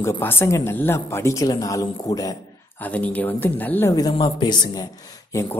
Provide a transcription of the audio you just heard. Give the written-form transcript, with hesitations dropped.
உங்கள் பசங்க நல்லா படிக்கலைனாலும் கூட அதை நீங்கள் வந்து நல்ல விதமாக பேசுங்க. என்